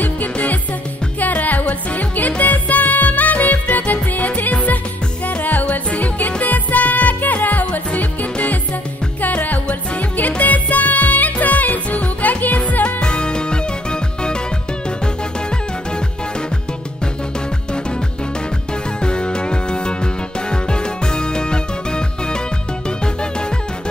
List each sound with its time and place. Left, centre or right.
0.0 s music: left
5.7 s music: left
10.4 s music: left
12.8 s music: left
19.0 s music: left